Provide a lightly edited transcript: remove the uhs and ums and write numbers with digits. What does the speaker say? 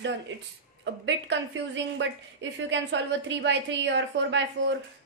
Done. It's a bit confusing, but if you can solve a 3x3 or 4x4,